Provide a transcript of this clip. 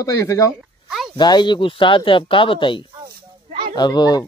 गाय जी गुस्सा थे, अब का बताई अब।